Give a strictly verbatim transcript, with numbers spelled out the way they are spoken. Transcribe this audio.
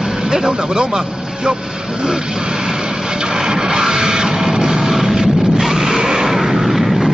Era una broma. Yo...